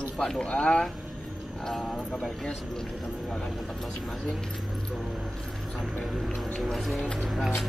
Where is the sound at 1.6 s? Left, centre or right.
Centre.